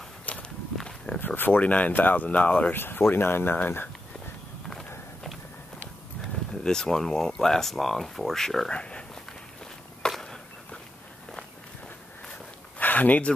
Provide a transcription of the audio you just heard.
And for $49,000, 49.9, this one won't last long for sure. Needs a